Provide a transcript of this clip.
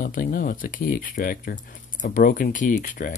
Something? No, it's a key extractor. A broken key extractor.